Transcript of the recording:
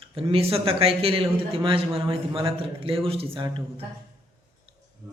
पण मी स्वतः काय केलेलं होतं ते माझी मला माहिती. मला तर लय गोष्टीचं आठवत होतं.